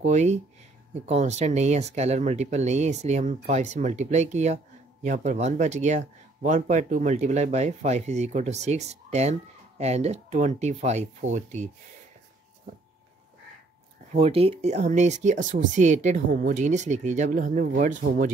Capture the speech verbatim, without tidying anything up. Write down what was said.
कोई कांस्टेंट नहीं है, स्केलर मल्टीपल नहीं है, इसलिए हम फाइव से मल्टीप्लाई किया, यहाँ पर वन बच गया। One point two multiply by five is equal to six, ten and twenty five, forty. Forty हमने इसकी एसोसिएटेड होमोजीनियस लिख ली। जब हमने वर्ड्स होमोजीनियस।